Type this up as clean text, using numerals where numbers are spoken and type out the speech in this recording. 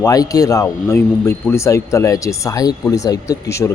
YK Rao, Navi Mumbai police आयुक्तालयाचे सहाय्यक police आयुक्त किशोर.